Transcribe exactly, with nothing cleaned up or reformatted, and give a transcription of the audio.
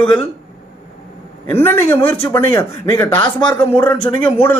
என்ன நீங்க முயற்சி பண்ணீங்க? நீங்க டாஸ்மாக்கை மூடுறேன்னு சொன்னீங்க, மூடல.